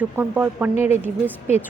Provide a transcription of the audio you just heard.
কিছুক্ষণ পর পর নেড়ে দিব।